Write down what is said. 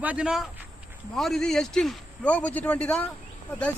பார்த்தீங்கன்னா Maruti esteem low budget வண்டி தான். தயவு.